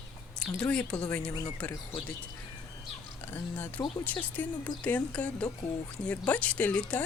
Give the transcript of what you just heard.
В другій половині воно переходить на другу частину будинка до кухні. Як бачите, літає.